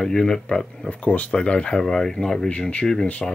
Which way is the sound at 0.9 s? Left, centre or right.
Left.